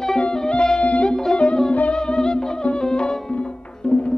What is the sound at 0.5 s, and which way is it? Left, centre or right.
Music, left.